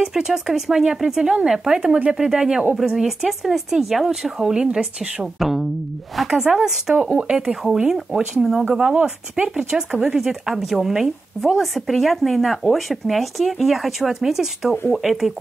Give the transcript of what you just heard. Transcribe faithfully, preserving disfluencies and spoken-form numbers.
Здесь прическа весьма неопределенная, поэтому для придания образу естественности я лучше Хоулин расчешу. Оказалось, что у этой Хоулин очень много волос. Теперь прическа выглядит объемной. Волосы приятные на ощупь, мягкие. И я хочу отметить, что у этой